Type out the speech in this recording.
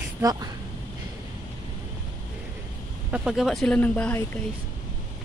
Papagawa sila ng bahay, guys.